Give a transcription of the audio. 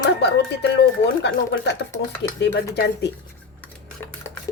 Buat roti telur pun Kak Noh letak tepung sikit, dia bagi cantik.